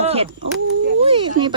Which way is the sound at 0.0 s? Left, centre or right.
Centre.